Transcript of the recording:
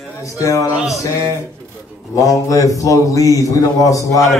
Understand what I'm saying? Long live Flo Leeds. We done lost a lot of